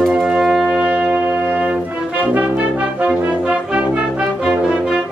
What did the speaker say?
(no speech)